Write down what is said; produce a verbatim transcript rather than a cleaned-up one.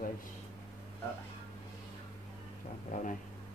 Đây. Đó. Đầu này.